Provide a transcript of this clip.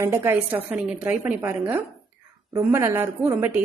வெண்டைக்காய் ஸ்டஃப்பை நீங்கள் ட்ரை பண்ணி பாருங்கள், ரொம்ப நல்லாயிருக்கும், ரொம்ப.